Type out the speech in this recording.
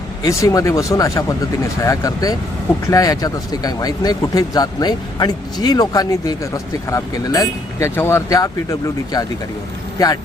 ACमध्ये बसून अशा पद्धतीने सह्या करते. कुठल्या याच्यात असते काही माहीत नाही, कुठेच जात नाही. आणि जी लोकांनी ते रस्ते खराब केलेले आहेत त्याच्यावर, त्या PWDच्या अधिकारीवर, त्या.